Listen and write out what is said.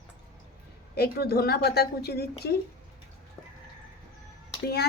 একটু ধনে পাতা কুচি দিচ্ছি, পেঁয়াজ।